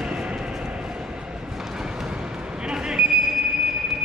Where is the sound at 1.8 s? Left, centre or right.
Centre.